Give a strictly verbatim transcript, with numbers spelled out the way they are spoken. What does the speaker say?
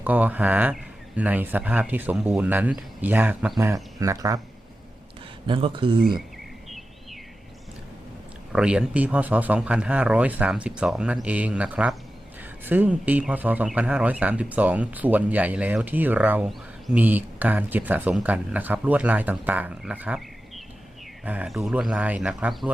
ก็หาในสภาพที่สมบูรณ์นั้นยากมากๆนะครับ นั่นก็คือ เหรียญปีพศ สองพันห้าร้อยสามสิบสอง นั่นเองนะครับ ซึ่งปีพศ สองพันห้าร้อยสามสิบสอง ส่วนใหญ่แล้วที่เรามีการเก็บสะสมกันนะครับ ลวดลายต่างๆนะครับ ดูลวดลายนะครับลวด